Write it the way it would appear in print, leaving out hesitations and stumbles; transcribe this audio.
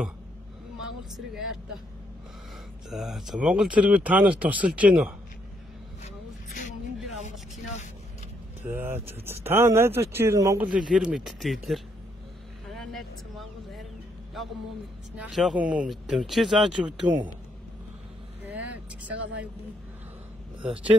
Монгол цэрэг хайртай. За, Монгол цэргүүд та нарт тусалж гэнэ үү? Монгол цэрэг минь дээр хамгаалж байна. За. Та найзууд чи ер нь монгол хэл хэр мэддэг эднэр? Манай найз монгол харин жоохон муу мэднэ. Жоохон муу мэддэг. Чи зааж өгдөг юм уу? Ээ, чигсагаа заа өгнө. За, чи.